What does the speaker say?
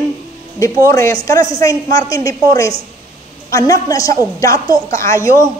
De Porres, kana si Saint Martin de Porres, anak na siya og dato kaayo.